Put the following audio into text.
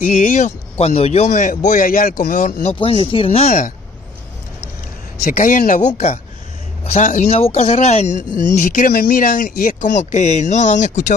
Y ellos, cuando yo me voy allá al comedor, no pueden decir nada. Se callan la boca. O sea, hay una boca cerrada, ni siquiera me miran y es como que no han escuchado.